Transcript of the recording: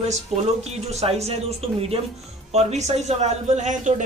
US Polo की जो size है दोस्तों मीडियम और भी साइज़ अवेलेबल है, तो।